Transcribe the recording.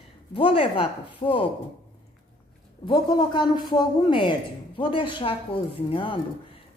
Vou levar pro fogo, vou colocar no fogo médio, vou deixar cozinhando.